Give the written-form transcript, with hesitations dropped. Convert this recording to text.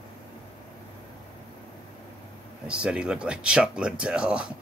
I said he looked like Chuck Liddell.